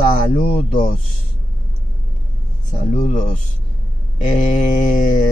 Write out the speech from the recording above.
Saludos. Saludos.